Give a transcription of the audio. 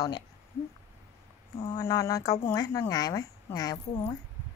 เนี่ย อ๋อ นอน นอนเกาพุงไหม นอนหงายไหม หงายพุงไหม